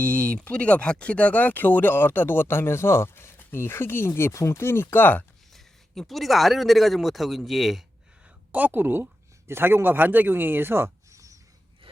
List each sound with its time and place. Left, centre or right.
0.0 s speech: centre
5.5 s speech: centre
8.5 s speech: right